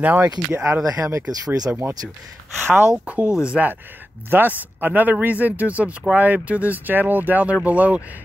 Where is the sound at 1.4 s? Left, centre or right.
Right.